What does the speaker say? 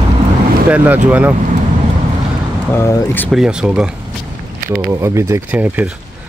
पहला जो है ना एक्सपीरियंस होगा। तो अभी देखते हैं फिर।